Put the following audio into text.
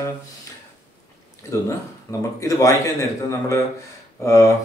ഇതൊന്ന് നമുക്ക് ഇത് വായിക്കാൻ നേരത്ത് നമ്മൾ.